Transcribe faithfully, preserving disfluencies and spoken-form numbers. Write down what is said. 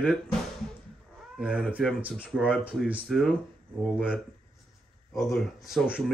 It. And if you haven't subscribed, please do. All that other social media.